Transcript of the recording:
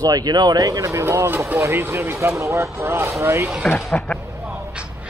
Like, you know, it ain't gonna be long before he's gonna be coming to work for us, right?